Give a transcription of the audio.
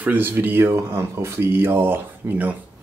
For this video, hopefully y'all, you know,